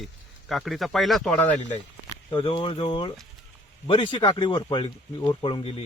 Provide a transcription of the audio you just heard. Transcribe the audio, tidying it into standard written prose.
काकडीचा पहिलाच तोडा झालेला आहे, तर जवळजवळ बरीचशी काकडी होरपळून गेली.